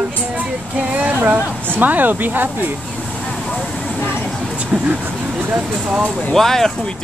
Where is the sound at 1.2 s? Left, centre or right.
Right.